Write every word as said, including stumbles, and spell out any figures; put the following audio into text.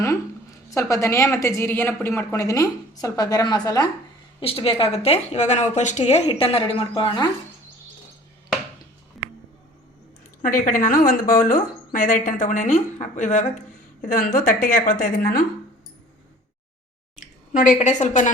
ಸ್ವಲ್ಪ ಧನಿಯಾ ಮತ್ತು ಜೀರಿಗೆನ ಪುಡಿ ಮಾಡ್ಕೊಂಡಿದ್ದೀನಿ, ಸ್ವಲ್ಪ ಗರಂ ಮಸಾಲ ಇಷ್ಟು ಬೇಕಾಗುತ್ತೆ. ಇವಾಗ ನಾವು ಫಸ್ಟಿಗೆ ಹಿಟ್ಟನ್ನು ರೆಡಿ ಮಾಡ್ಕೊಳ್ಳೋಣ. ನೋಡಿ, ಈ ಕಡೆ ನಾನು ಒಂದು ಬೌಲು ಮೈದಾ ಹಿಟ್ಟನ್ನು ತೊಗೊಂಡೀನಿ. ಇವಾಗ ಇದೊಂದು ತಟ್ಟೆಗೆ ಹಾಕೊಳ್ತಾ ಇದ್ದೀನಿ ನಾನು. ನೋಡಿ, ಈ ಕಡೆ ಸ್ವಲ್ಪ ನಾನು.